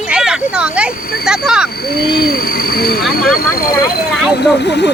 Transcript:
ไหนดอกพี่น้องเอ้ย ตาทอง มา มา มา หลายๆ หลายๆ พู้น พู้น พู้น